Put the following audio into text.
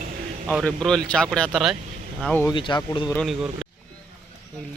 ಅವರಿಬ್ಬರು ಅಲ್ಲಿ ಚಾ ಕುಡಿಯತ್ತಾರ. ನಾವು ಹೋಗಿ ಚಾ ಕುಡಿದು ಬರೋಣ ಈಗ ಅವ್ರ ಕಡೆ. ಇಲ್ಲಿ.